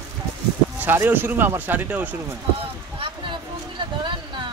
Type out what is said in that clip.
শাড়িও শোরুমে, আমার শাড়িটাও শোরুমে। আপনারা ফোন দিলে ধরেন না।